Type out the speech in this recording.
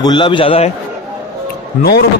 गुल्ला भी ज़्यादा है, 9 रुपये।